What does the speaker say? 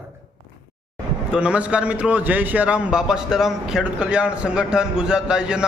તો નમસ્કાર મિત્રો, જય શ્રી રામ, બાપા સીતારામ. ખેડૂત કલ્યાણ સંગઠન ગુજરાત રાજ્યના.